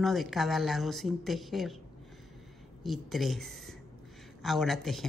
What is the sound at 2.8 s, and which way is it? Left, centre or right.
A woman's voice, centre.